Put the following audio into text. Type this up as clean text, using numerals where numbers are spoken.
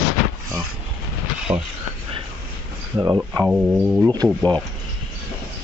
แล้วเอาลูกสูบออก